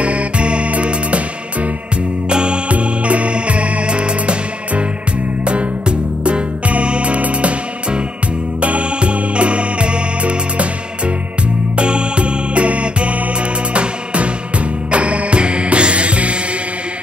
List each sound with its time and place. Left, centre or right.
0.0 s music: right
2.2 s music: right
2.7 s music: right
8.5 s music: right
11.7 s music: right